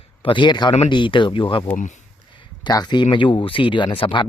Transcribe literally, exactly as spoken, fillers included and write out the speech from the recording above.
ประเทศเขานั้นมันดีเติบอยู่ครับผม จากที่มาอยู่สี่เดือนนะสัมผัส